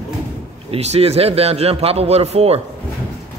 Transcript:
You see his head down, Jim. Papa with a 4.